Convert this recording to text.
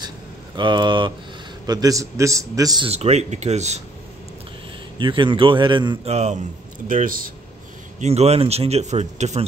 But this is great because you can go ahead and you can go ahead and change it for different.